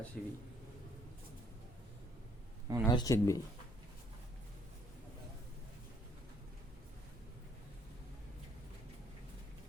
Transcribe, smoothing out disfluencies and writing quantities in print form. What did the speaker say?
હું હર્ષિતભાઈ.